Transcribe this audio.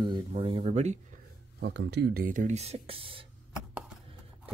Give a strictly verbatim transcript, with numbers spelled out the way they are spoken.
Good morning, everybody. Welcome to day thirty-six.